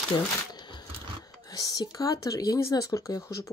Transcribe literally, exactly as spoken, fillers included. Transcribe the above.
Секатор. Я не знаю, сколько я их уже.